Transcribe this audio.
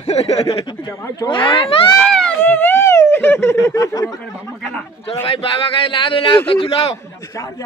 चलो भाई बाबा का ला दो, लाओ कछु लाओ।